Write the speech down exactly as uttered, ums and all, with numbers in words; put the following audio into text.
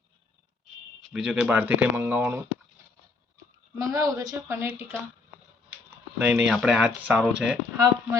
બીજું કંઈ બહારથી કંઈ મંગાવવાનું? મંગાવું તો છે પનીર ટીકા. નહીં નહીં, આપણે આ જ સારું છે. હાફ.